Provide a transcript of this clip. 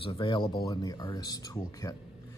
Available in the Artist's Toolkit.